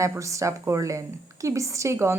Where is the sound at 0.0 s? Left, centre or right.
Right.